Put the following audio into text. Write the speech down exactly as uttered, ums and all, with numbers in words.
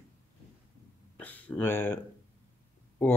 Uh,